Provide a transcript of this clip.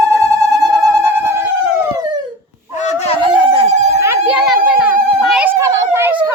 আর দেয়া লাগবে না, পায়েস খাওয়াও, পায়েস।